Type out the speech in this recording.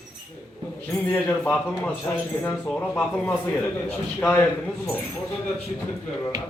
Şimdiye kadar bakılmazsa şimdiden sonra bakılması gerekiyor. Yani şikayetimiz bu. Orada da çiftlikler var.